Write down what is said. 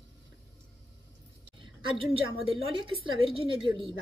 Aggiungiamo dell'olio extravergine di oliva.